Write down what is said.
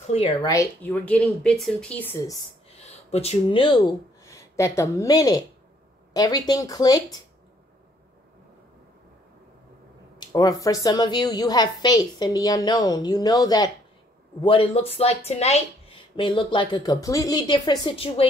Clear, right? You were getting bits and pieces, but you knew that the minute everything clicked, or for some of you, you have faith in the unknown. You know that what it looks like tonight may look like a completely different situation.